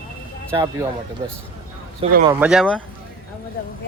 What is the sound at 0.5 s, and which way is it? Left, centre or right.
Speech, centre.